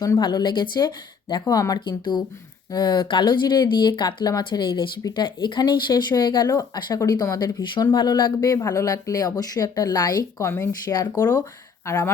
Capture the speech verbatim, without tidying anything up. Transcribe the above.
ভালো লেগেছে। দেখো, আমার কিন্তু কালো জিরে দিয়ে কাতলা মাছের এই রেসিপিটা এখানেই শেষ হয়ে গেল। আশা করি তোমাদের ভীষণ ভালো লাগবে। ভালো লাগলে অবশ্যই একটা like, comment, share করো। আর আমার।